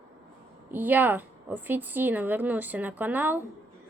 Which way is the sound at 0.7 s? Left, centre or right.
Centre.